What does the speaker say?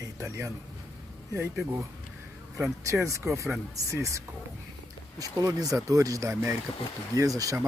Em italiano. E aí pegou. Francesco Francisco. Os colonizadores da América Portuguesa chamaram